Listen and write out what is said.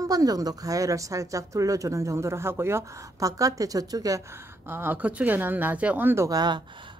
번 정도 가열을 살짝 둘러주는 정도로 하고요. 바깥에 저쪽에 그쪽에는 낮에 온도가